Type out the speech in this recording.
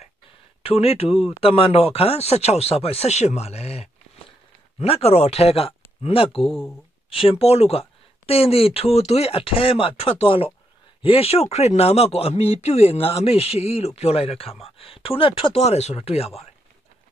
ထိုနည်းတူတမန်တော်အခန်း16စာပိုဒ်18မှာလဲနတ်ကတော်အထဲကနတ်ကိုရှင်ပေါလုကသင်သည်ထိုသွေးအထဲမှထွက်သွားလော့ယေရှုခရစ်နာမကိုအမှီပြု၍ငါအမိန့်ရှိ၏လို့ပြောလိုက်တဲ့အခါမှာထိုနတ်ထွက်သွားတယ်ဆိုတော့တွေ့ရပါတယ်။